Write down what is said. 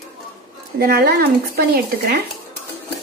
இதை நல்லா நான் மிக்ஸ் பண்ணி எடுத்துக்கிறேன்.